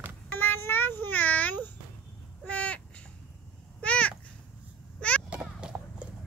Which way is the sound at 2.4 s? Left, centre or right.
Centre.